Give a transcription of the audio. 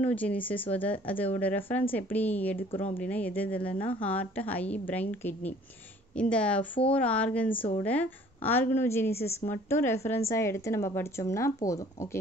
Organogenesis வந்து அதோட reference எப்படி எடுக்கிறோம் அப்படின்னா எது எதுலன்னா ஹார்ட், ஐ, பிரைன், கிட்னி, இந்த 4 ஆர்கன்ஸோட ஆர்கனோஜெனிசிஸ் மட்டும் ரெஃபரன்ஸாக எடுத்து நம்ம படித்தோம்னா போதும். ஓகே.